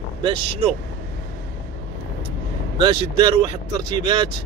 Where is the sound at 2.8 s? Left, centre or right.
Centre.